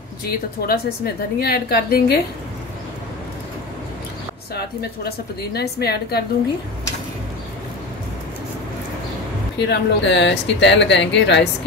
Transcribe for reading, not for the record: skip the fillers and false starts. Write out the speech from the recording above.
जी। तो थोड़ा सा इसमें धनिया ऐड कर देंगे, साथ ही मैं थोड़ा सा पुदीना इसमें ऐड कर दूंगी। फिर हम लोग इसकी तह लगाएंगे राइस की।